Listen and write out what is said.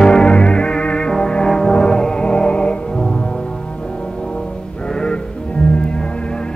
(no speech)